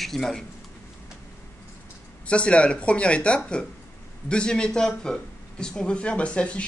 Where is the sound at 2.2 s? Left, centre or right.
Centre.